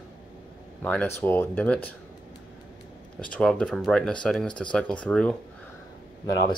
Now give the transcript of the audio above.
Minus will dim it. There's 12 different brightness settings to cycle through. And then obviously